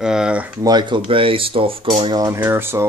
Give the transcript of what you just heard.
Michael Bay stuff going on here, so